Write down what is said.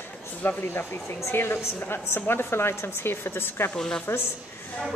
Some lovely, lovely things here. Look, some wonderful items here for the Scrabble lovers.